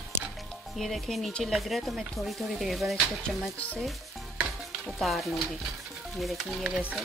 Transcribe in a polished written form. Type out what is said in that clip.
ये देखिए नीचे लग रहा है, तो मैं थोड़ी थोड़ी देर बाद इसको चम्मच से उतार लूँगी। ये देखिए ये जैसे।